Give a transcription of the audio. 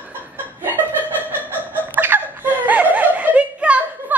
Ikaw!